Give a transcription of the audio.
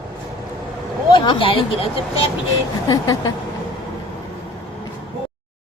โอ้ย ดีใจได้กินอันแซ่บๆ พี่เด